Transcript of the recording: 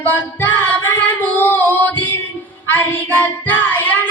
കൊത്ത മഹമൂദിൻ അരികത്തായ.